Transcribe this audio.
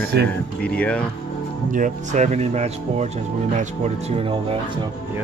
And BDL. Yep, 70 matchboard, as we matchboarded too and all that. So.